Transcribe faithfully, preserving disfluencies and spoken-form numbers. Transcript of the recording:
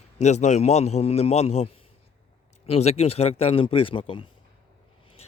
Не знаю, манго, не манго. Ну, з якимось характерним присмаком.